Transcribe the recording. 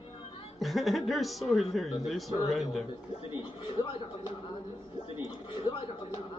They're so hilarious. They're so random.